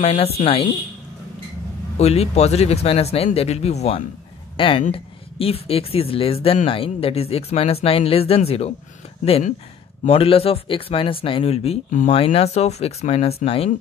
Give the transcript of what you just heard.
Minus 9 will be positive x minus 9, that will be 1. And if x is less than 9, that is x minus 9 less than 0, then modulus of x minus 9 will be minus of x minus 9.